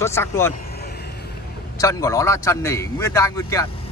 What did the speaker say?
Xuất sắc luôn. Chân của nó là chân nỉ nguyên đai nguyên kiện.